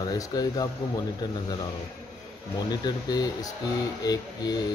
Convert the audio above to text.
इसका एक आपको मॉनिटर नज़र आ रहा हो, मॉनिटर पे इसकी एक ये।